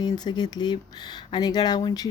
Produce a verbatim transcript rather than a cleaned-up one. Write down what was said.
Inch घेतली आणि गळा उंची.